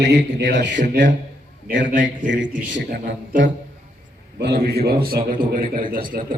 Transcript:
1, निळा 0. निर्णायक फेरी 30 सेकंदानंतर. मला विजयभाऊ, स्वागत वगैरे करायचं असलं तर.